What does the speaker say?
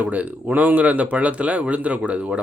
கூடாது. உணவுங்கிற அந்த பள்ளத்தில் விழுந்துடக்கூடாது உடம்பு.